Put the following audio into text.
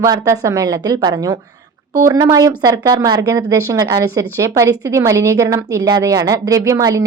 വാർത്താസമ്മേളനത്തിൽ പറഞ്ഞു. പൂർണ്ണമായും സർക്കാർ മാർഗനിർദ്ദേശങ്ങൾ അനുസരിച്ച് പരിസ്ഥിതി മലിനീകരണം ഇല്ലാതെയാണ് ദ്രവ്യമാലിന്യ.